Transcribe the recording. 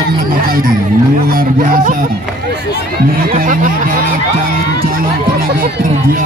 Makale. Luar biasa. Mereka ini adalah calon-calon tenaga kerja.